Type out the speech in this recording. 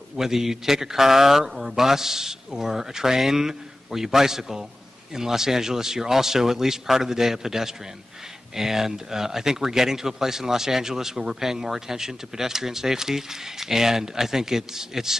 Whether you take a car or a bus or a train or you bicycle in Los Angeles, you're also at least part of the day a pedestrian. And I think we're getting to a place in Los Angeles where we're paying more attention to pedestrian safety, and I think it's